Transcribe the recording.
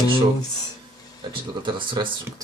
Znaczy tylko teraz